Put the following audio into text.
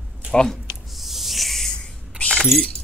好，皮。